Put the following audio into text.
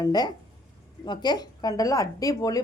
Okay, കണ്ടല്ലോ, അടിപൊളി.